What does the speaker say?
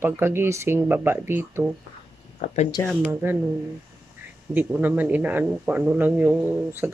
Pagkagising, baba dito, kapajama, ganun. Hindi ko naman inaano kung ano lang yung sa.